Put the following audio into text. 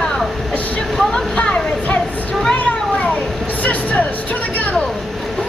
A ship full of pirates headed straight our way. Sisters, to the gunwale!